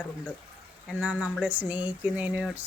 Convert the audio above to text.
എന്നാൽ നമ്മളെ സ്നേഹിക്കുന്നതിനോട്.